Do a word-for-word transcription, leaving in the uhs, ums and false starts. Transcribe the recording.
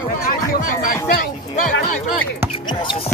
I do it for myself. Right, right, right.